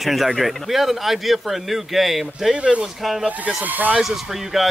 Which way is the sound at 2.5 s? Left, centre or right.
Right.